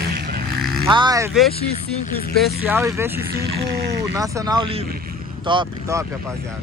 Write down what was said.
Ah, é VX5 especial e VX5 nacional livre. Top, top, rapaziada.